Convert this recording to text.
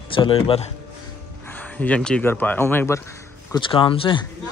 चलो एक बार यंकी घर पर आया हूँ मैं एक बार कुछ काम से।